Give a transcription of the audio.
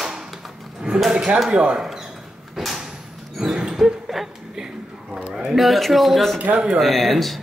You forgot the caviar. All right. No trolls. You forgot the caviar. And